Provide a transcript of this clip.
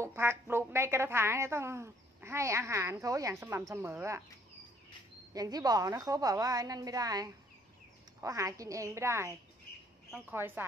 ผักปลูกในกระถางเนี่ยต้องให้อาหารเขาอย่างสม่ำเสมออะ อย่างที่บอกนะเขาบอกว่านั่นไม่ได้ เขาหากินเองไม่ได้ ต้องคอยใส่